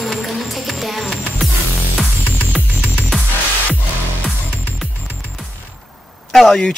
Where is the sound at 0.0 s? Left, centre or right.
Centre.